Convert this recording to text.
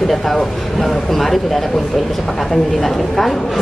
Sudah tahu kemarin sudah ada poin-poin kesepakatan yang dilahirkan.